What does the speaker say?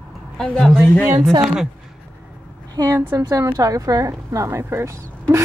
I've got my handsome, handsome cinematographer, not my purse.